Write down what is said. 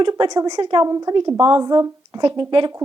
Çocukla çalışırken bunu tabii ki bazı teknikleri